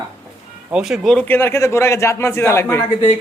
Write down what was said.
অবশ্যই গরু কেনার ক্ষেত্রে গরু আগে জাত মান চেনা লাগবে। আগে।